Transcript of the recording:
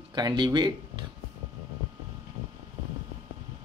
Kindly wait.